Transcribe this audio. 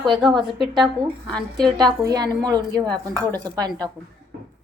गव्हाचं पीठ टाकू आणि तीळ टाकू हे आणि मळून घेऊया आपण थोडंसं पाणी टाकून.